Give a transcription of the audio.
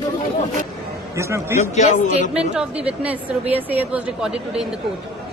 Yes, ma'am, please. Yes, statement of the witness Rubaiya Sayeed was recorded today in the court.